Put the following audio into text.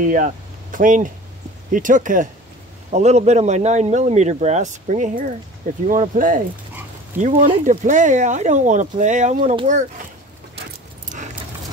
He cleaned, he took a little bit of my 9mm brass. Bring it here if you want to play. You wanted to play. I don't want to play. I want to work.